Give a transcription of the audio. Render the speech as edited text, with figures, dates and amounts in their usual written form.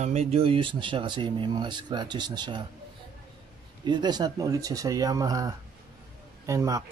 Medyo used na siya kasi may mga scratches na siya. I-test natin ulit siya sa Yamaha NMAX.